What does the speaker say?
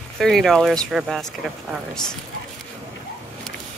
$30 for a basket of flowers.